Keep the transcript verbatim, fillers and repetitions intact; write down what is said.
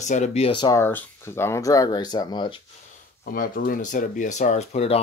Set of B S Rs, because I don't drag race that much. I'm gonna have to ruin a set of B S Rs, put it on.